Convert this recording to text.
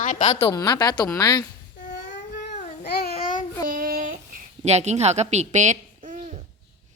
ไปเอาตุ่มมา ไปเอาตุ่มมา อยากกินข้าวกับปีกเป็ด.